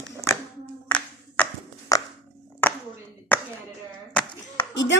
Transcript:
Jordan the janitor. Idan.